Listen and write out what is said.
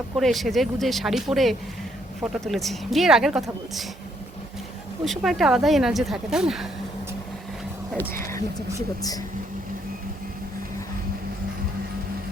করে সেজে গুজে শাড়ি পরে ফটো তুলেছি, বিয়ের আগের কথা বলছি। ওই সময় একটা আলাদা এনার্জি থাকে, তাই না? এই যে নাচানাচি করছে।